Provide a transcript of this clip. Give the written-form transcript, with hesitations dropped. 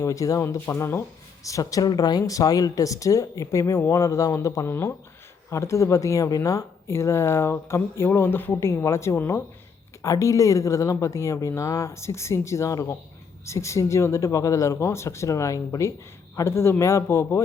வச்சு தான் வந்து பண்ணணும். Structural drawing, soil test எப்பயுமே ஓனர் தான் வந்து பண்ணணும். அடுத்தது பார்த்திங்க அப்படின்னா இதில் எவ்வளோ வந்து ஃபூட்டிங் வளைச்சி விடணும். அடியில் இருக்கிறதெல்லாம் பார்த்திங்க அப்படின்னா 6 இன்ச்சு தான் இருக்கும். 6 இன்ச்சு வந்துட்டு பக்கத்தில் இருக்கும் ஸ்ட்ரக்சரல் டிராயிங் படி. அடுத்தது மேலே போக போக.